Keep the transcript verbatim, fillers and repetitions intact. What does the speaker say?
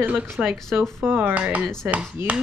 It looks like so far, and it says you.